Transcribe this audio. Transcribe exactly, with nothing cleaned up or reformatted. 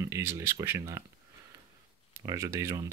Easily squishing that. Whereas with these ones,